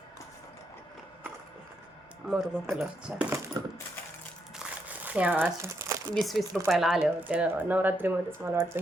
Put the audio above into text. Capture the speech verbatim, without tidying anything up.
मरून कलरच्या ह्या अशा वीस वीस रुपयाला आल्या होत्या नवरात्रीमध्येच मला वाटतं.